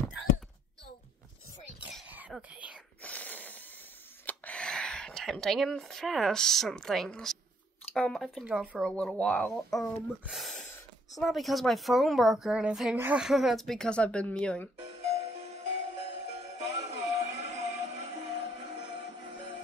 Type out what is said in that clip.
Oh, freak. Okay. Time to confess some things. I've been gone for a little while. It's not because my phone broke or anything. It's because I've been mewing.